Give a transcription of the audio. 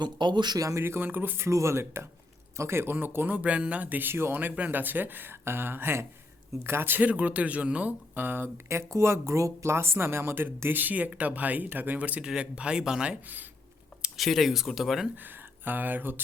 এবং অবশ্যই আমি রিকমেন্ড করবো ফ্লুভালেরটা। ওকে, অন্য কোনো ব্র্যান্ড না, দেশীয় অনেক ব্র্যান্ড আছে। হ্যাঁ, গাছের গ্রোথের জন্য Aqua grow plus নামে আমাদের দেশি একটা ভাই, ঢাকা ইউনিভার্সিটির এক ভাই বানায়, সেটা ইউজ করতে পারেন। আর হচ্ছে।